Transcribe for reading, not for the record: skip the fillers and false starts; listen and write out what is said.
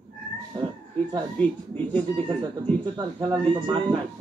বিচে যদি খেলতে হয়, তো বিচে তো আর খেলার মতো মাঠ নাই।